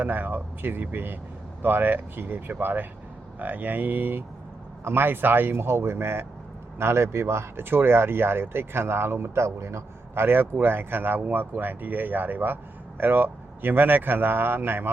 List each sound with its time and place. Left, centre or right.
0.0 s speech: right